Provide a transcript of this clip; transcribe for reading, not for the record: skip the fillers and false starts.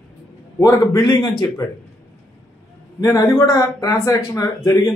ఊరక బిల్డింగ్ అని చెప్పాడు. నేను అది కూడా ట్రాన్సాక్షన్ జరిగింది.